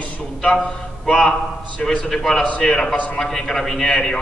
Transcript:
Vissuta. Qua, se voi state qua la sera, passa macchina dei carabinieri.